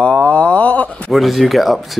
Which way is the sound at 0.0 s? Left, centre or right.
Left.